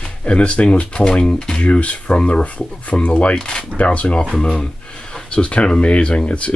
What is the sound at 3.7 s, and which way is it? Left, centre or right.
Speech, left.